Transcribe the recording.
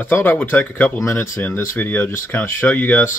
I thought I would take a couple of minutes in this video just to kind of show you guys